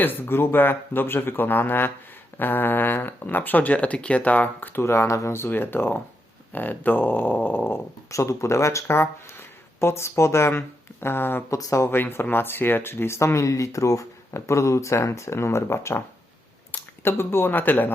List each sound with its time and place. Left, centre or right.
0.0 s speech: left
4.8 s speech: left
5.5 s speech: left
8.1 s speech: left
11.0 s speech: left
11.5 s speech: left
11.9 s speech: left